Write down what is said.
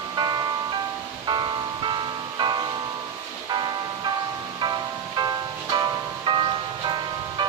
(no speech)